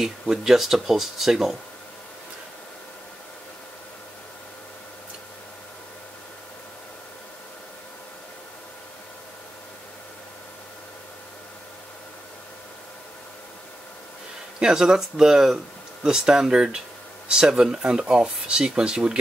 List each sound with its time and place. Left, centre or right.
0.0 s speech: centre
14.6 s speech: centre